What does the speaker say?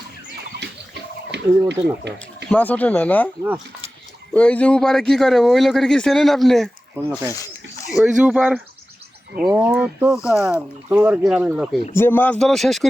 এই ওঠে না তো। মাছ ওঠে না? না। না। ওই যে উপারে কি করে ওই লোকের কি চেনেন আপনি? কোন লোকে? ওই যে উপার। ও তো তোমার গ্রামের লোকে। যে মাছ ধরা শেষ করে।